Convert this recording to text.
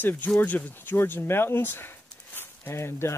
Georgian mountains, and